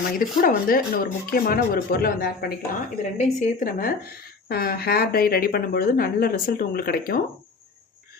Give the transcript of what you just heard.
இது கூட வந்து இன்னும் ஒரு முக்கியமான ஒரு பொருளை வந்து ஆட் பண்ணிக்கலாம். இது ரெண்டையும் சேர்த்து நம்ம hair dye ready பண்ணும்பொழுது நல்ல ரிசல்ட் உங்களுக்கு கிடைக்கும்.